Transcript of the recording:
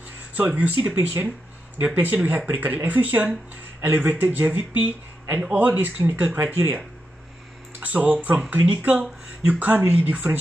So if you see the patient will have pericardial effusion, elevated JVP, and all these clinical criteria. So from clinical, you can't really differentiate.